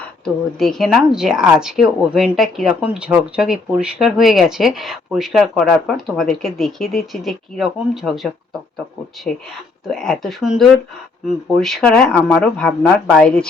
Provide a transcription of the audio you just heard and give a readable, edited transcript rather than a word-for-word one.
তো দেখে নাও যে আজকে ওভেনটা কীরকম ঝকঝকে পরিষ্কার হয়ে গেছে। পরিষ্কার করার পর তোমাদেরকে দেখিয়ে দিচ্ছি যে কীরকম ঝকঝক তকতক করছে। তো এত সুন্দর পরিষ্কার হয় আমারও ভাবনার বাইরে।